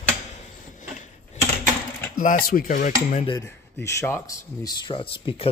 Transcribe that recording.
Last week I recommended these shocks and these struts because